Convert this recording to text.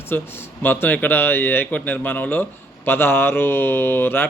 మొత్తం ఇక్కడ ఈ హైకోర్టు నిర్మాణంలో 16.